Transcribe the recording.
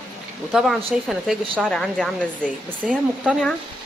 وطبعا شايفه نتائج الشعر عندي عامله إزاي، بس هي مقتنعة.